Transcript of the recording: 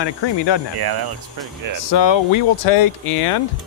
Kind of creamy, doesn't it? Yeah, that looks pretty good. So we will take and